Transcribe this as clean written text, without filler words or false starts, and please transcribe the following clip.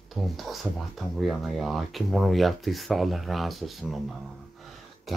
Donduk sabahtan bu yana ya. Kim bunu yaptıysa Allah razı olsun ondan.